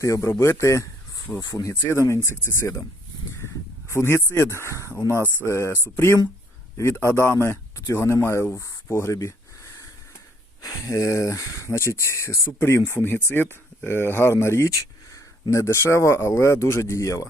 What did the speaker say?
І обробити фунгіцидом, інсектицидом. Фунгіцид у нас Супрім від Адами, тут його немає в погребі. Значить, Супрім фунгіцид, гарна річ, не дешева, але дуже дієва.